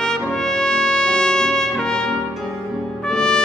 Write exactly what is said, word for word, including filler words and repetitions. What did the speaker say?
(no speech)